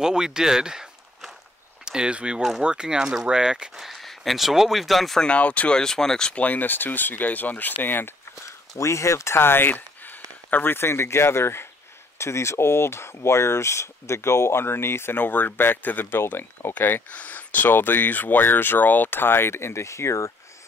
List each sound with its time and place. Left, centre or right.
0.0 s speech: centre
5.3 s speech: centre
6.4 s speech: left